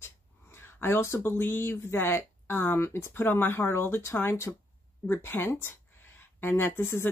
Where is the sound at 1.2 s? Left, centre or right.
Left.